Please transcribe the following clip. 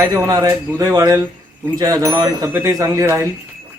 फायदे होणार आहेत, दूधही वाढेल, तुमच्या जनावरांची तब्येतही चांगली राहील.